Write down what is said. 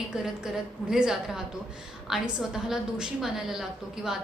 करत करत पुढे जात राहतो आणि स्वतःला दोषी मानायला लागतो किंवा.